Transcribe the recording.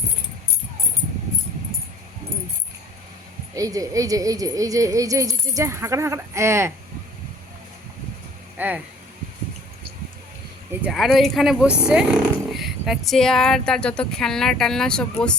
এই যে এই যে এই যে এই যে এই যে এই যে যে হাঁকড়া হাঁকড়া, হ্যাঁ হ্যাঁ, এই যে আরও এখানে বসছে, তার চেয়ার, তার যত খেলনা টালনা সব বসছে।